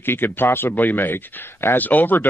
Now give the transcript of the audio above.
He could possibly make, as overdubs.